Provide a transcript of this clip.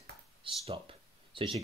Stop. So you should